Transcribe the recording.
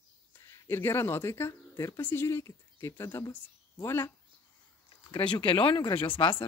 Ir gera nuotaika, tai ir pasižiūrėkit, kaip tada bus. Volia. Gražių kelionių, gražios vasaros.